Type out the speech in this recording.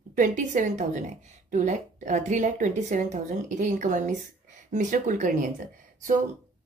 27,000 आहे. 2 lakh 3,27,000 इथे income आहे मिस्टर कुलकर्णी यांचं. सो.